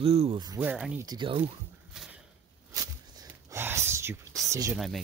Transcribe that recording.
Clue of where I need to go. Stupid decision I made.